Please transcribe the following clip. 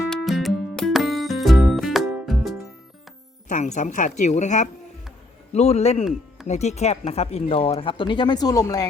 สั่งสามขาจิ๋วนะครับ รุ่นเล่นในที่แคบนะครับ indoor นะครับ ตัวนี้จะไม่สู้ลมแรง